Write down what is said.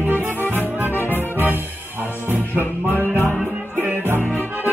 Hast du schon mal nachgedacht?